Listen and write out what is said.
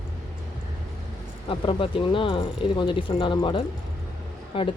அப்புறம் பார்த்திங்கன்னா இது கொஞ்சம் டிஃப்ரெண்ட்டான மாடல். அடுத்து.